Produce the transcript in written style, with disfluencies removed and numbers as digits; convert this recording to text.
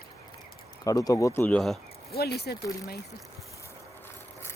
કાળું તો ગોતું જો હે. ઓલી છે તુડીમાં છે.